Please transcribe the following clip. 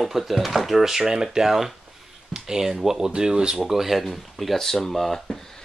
We'll put the DuraCeramic down, and what we'll do is we'll go ahead and we got some